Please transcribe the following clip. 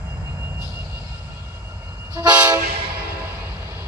(no speech)